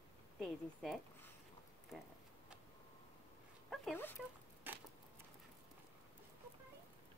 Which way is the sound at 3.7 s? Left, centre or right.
Centre.